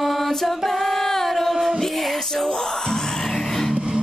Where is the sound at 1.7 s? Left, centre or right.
Centre.